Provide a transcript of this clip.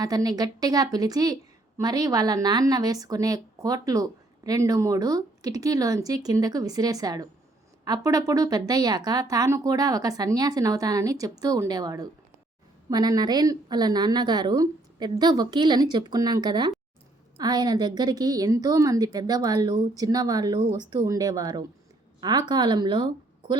అతన్ని గట్టిగా పిలిచి మరీ వాళ్ళ నాన్న వేసుకునే కోట్లు రెండు మూడు కిటికీలోంచి కిందకు విసిరేశాడు. అప్పుడప్పుడు పెద్దయ్యాక తాను కూడా ఒక సన్యాసినవుతానని చెప్తూ ఉండేవాడు. మన నరేన్ వాళ్ళ నాన్నగారు పెద్ద వకీల్ అని చెప్పుకున్నాం కదా. ఆయన దగ్గరికి ఎంతోమంది పెద్దవాళ్ళు, చిన్నవాళ్ళు వస్తూ ఉండేవారు. ఆ కాలంలో కుల.